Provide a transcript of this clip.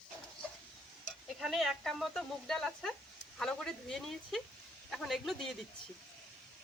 এখানে 1 কাপ মতো মুগ ডাল আছে, ভালো করে ধুয়ে নিয়েছি। এখন এগুলো দিয়ে দিচ্ছি।